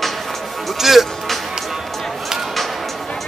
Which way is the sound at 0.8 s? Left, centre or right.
Centre.